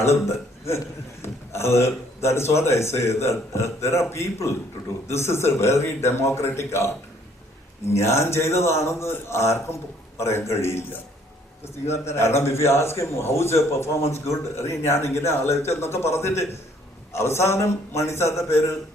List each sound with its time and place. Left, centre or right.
1.2 s a man's voice: left
7.9 s a man's voice: left